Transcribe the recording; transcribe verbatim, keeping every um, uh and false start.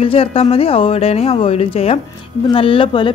ചേർത്താൽ മതി, അവോയ്ഡ് ചെയ്യണമെങ്കിൽ അവോയ്ഡും ചെയ്യാം. ഇപ്പം നല്ലപോലെ.